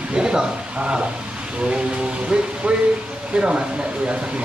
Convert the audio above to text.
Iki to? Heeh. Oh, kuwi piro, Mas, nek kuwi?